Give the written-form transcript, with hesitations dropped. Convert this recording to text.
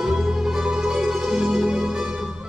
(no speech)